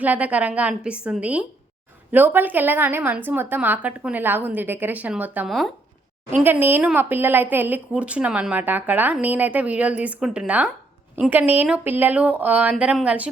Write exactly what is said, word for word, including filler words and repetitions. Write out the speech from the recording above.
ఆహ్లాదకరంగా అనిపిస్తుంది. లోపలికి వెళ్ళగానే మనసు మొత్తం ఆకట్టుకునేలాగా ఉంది డెకరేషన్ మొత్తము. ఇంకా నేను మా పిల్లలు అయితే వెళ్ళి కూర్చున్నాం అనమాట అక్కడ. నేనైతే వీడియోలు తీసుకుంటున్నా. ఇంకా నేను పిల్లలు అందరం కలిసి.